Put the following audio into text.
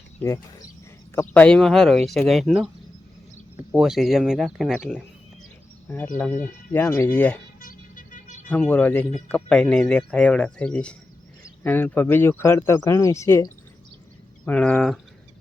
જે કપાઈમાં સારો હોય છે ગાંઠનો, પોસી જમી રાખે ને એટલે આટલા જામી ગયા. હંબુરવા જઈને કપાઈ નહીં દેખાય એવડા થઈ જશે. અને બીજું ખડ તો ઘણું છે પણ.